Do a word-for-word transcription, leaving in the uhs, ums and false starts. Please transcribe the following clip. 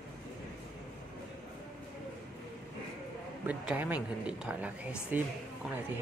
Bên trái màn hình điện thoại là khe sim. Con này thì.